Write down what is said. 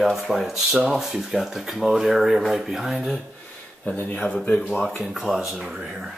Off by itself, you've got the commode area right behind it, and then you have a big walk-in closet over here.